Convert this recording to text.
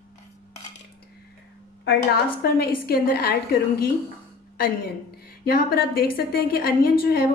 और लास्ट पर मैं इसके अंदर ऐड करूँगी अनियन। यहाँ पर आप देख सकते हैं कि अनियन जो है वो